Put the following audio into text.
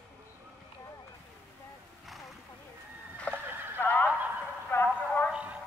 Stop. Stop your horse.